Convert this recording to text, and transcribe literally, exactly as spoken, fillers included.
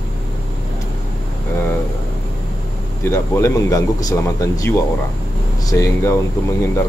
Eh, tidak boleh mengganggu keselamatan jiwa orang. Sehingga untuk menghindar